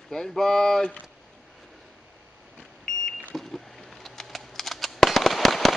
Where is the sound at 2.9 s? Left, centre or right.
Centre.